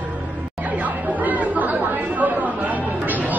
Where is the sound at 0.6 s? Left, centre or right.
Right.